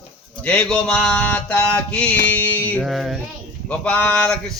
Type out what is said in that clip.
Jai గోమాతాకి. Gopalakrishna.